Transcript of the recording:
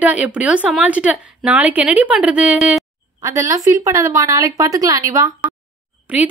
எப்படியோ சமாளிச்சுட்ட. நாளைக்கு என்னடி பண்றது? அதெல்லாம் ஃபீல் பண்ணாதம்மா, நாளைக்கு பாத்துக்கலாம், நீ வா. பிரீதா.